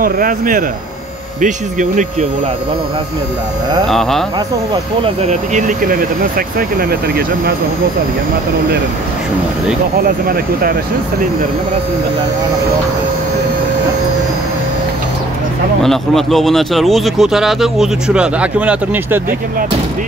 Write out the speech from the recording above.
Razmeri 500 ga 12 bo'ladi balon razmerlari. Masofa bos to'la zaryadi 50 kilometrdan 80 kilometrgacha masofa bosadigan motorollerimiz. Tushunarli. Xudo xolasi mana ko'tarishi silindrni, mana silindrlarni aniq yopib. Mana hurmatli obunachilar, o'zi ko'taradi, o'zi tushiradi. Akkumulyator nechta dedik? Akkumulyator.